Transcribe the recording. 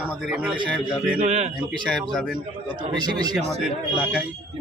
আমাদের এমএলএ সাহেব যাবেন, এমপি সাহেব যাবেন, তত বেশি বেশি আমাদের এলাকায়।